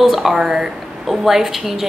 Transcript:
Are life-changing.